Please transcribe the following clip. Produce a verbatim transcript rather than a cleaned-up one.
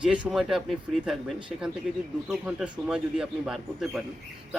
যে সময়টা আপনি ফ্রি থাকবেন সেখান থেকে যদি দুটো ঘন্টা সময় যদি আপনি বার করতে পারেন, তা।